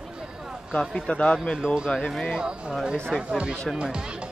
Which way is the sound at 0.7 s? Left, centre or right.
Centre.